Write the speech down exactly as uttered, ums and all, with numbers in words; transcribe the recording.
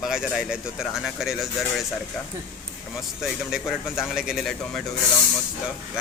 बघायचा राहिलाय, तो तर आणा करेलच दरवेळेसारखा. तर मस्त एकदम डेकोरेट पण चांगलं केलेलं आहे, टोमॅटो वगैरे लावून मस्त.